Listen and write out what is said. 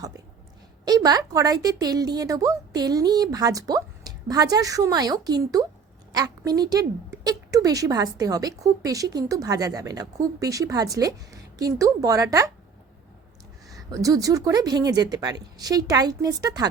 হবে। এইবার কড়াইতে তেল নিয়ে নেবো। তেল নিয়ে ভাজবো। ভাজার সময়ও কিন্তু 1 মিনিটের একটু বেশি ভাজতে হবে, খুব বেশি কিন্তু ভাজা যাবে না। খুব বেশি ভাজলে কিন্তু বড়াটা ঝুরঝুর করে ভেঙে যেতে পারে, সেই টাইটনেসটা থাকবে।